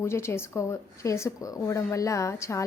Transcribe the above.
పూజ చేసుకోవడం వల్ల చాలా.